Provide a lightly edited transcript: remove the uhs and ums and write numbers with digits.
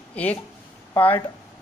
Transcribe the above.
एक पार्ट।